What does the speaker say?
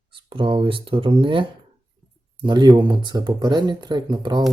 З правої сторони. На лівому це попередній трек, на правому.